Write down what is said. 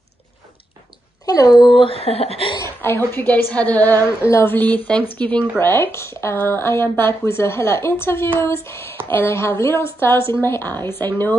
Hello! I hope you guys had a lovely Thanksgiving break. I am back with a Hella interviews and I have little stars in my eyes. I know.